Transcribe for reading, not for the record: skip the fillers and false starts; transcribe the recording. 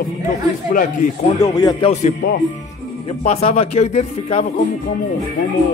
Que eu fiz por aqui. Quando eu ia até o Cipó, eu passava aqui, eu identificava como.